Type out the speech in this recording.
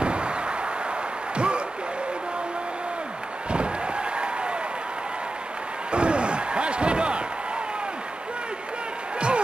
Nicely done.